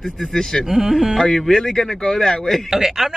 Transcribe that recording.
This decision. Are you really gonna go that way? Okay, I'm